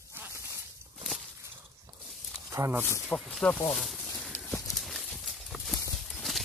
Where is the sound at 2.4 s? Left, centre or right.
Right.